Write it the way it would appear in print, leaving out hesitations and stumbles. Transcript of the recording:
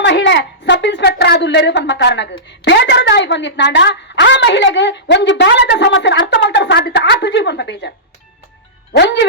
ಮಹಿಳೆ sub inspector ಆದುಲ್ಲೇರು ಪನ್ಪ ಕಾರಣಗ್ ಬೇಜಾರದಾಯಿ ಬಂದಿತ್ನಾಂಡ ಆ ಮಹಿಳೆಗೆ ಒಂಜಿ ಬಾಲದ ಸಮಸ್ಯೆ ಅರ್ಥ ಮಲ್ತರ ಸಾಧ್ಯತೆ ಆತು ಜೀವನ ಬೇಜಾರು. ಒಂಜಿ.